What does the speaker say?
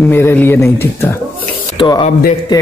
मेरे लिए नहीं ठीक था। तो अब देखते हैं।